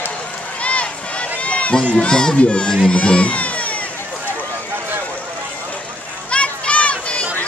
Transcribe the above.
Minus 5-yard line on the play.